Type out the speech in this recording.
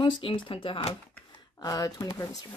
Most games tend to have 24 blister packs.